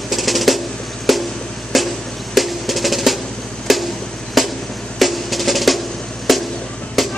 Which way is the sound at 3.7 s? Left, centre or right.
Centre.